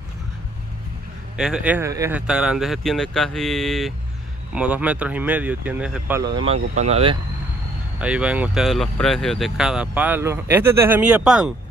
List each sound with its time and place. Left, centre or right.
1.3 s speech: centre
8.0 s speech: centre